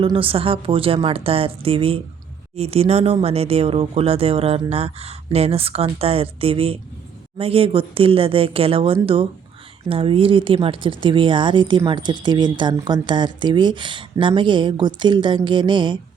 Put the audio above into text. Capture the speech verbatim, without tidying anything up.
ಸಹ ಪೂಜೆ ಮಾಡ್ತಾ ಇರ್ತೀವಿ. ಈ ದಿನವೂ ಮನೆ ದೇವರು, ಕುಲದೇವರನ್ನು ನೆನೆಸ್ಕೊತಾ ಇರ್ತೀವಿ. ನಮಗೆ ಗೊತ್ತಿಲ್ಲದೆ ಕೆಲವೊಂದು ನಾವು ಈ ರೀತಿ ಮಾಡ್ತಿರ್ತೀವಿ, ಆ ರೀತಿ ಮಾಡ್ತಿರ್ತೀವಿ ಅಂತ ಅಂದ್ಕೊತಾ ಇರ್ತೀವಿ. ನಮಗೆ ಗೊತ್ತಿಲ್ದಂಗೆ.